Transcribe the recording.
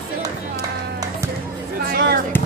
Good serve.